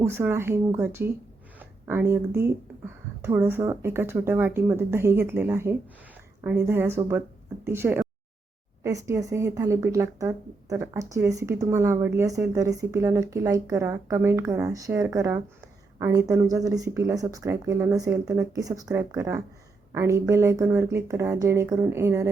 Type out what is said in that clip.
उसळ आहे मुगाची आणि अगदी थोडंसं एका छोट्या वाटीमध्ये दही घेतलेलं आहे आणि दह्यासोबत अतिशय टेस्टी असे हे थालीपीठ लागतात. तर आजची रेसिपी तुम्हाला आवडली असेल तर रेसिपीला नक्की लाईक करा, कमेंट करा, शेअर करा आणि तनुजाच रेसिपीला सबस्क्राईब केलं नसेल तर नक्की सबस्क्राईब करा आणि बेल आयकॉनवर क्लिक करा, जेणेकरून येणाऱ्या.